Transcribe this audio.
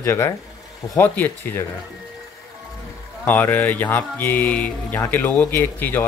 जगह है, बहुत ही अच्छी जगह है। और यहाँ के लोगों की एक चीज़ और।